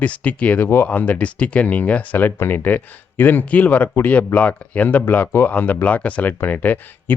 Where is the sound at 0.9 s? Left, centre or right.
Left.